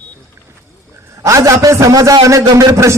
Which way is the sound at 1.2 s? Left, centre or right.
Right.